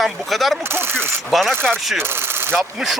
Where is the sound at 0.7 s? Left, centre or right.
Right.